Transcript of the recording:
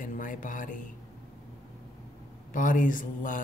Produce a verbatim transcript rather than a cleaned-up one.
in my body. Bodies love.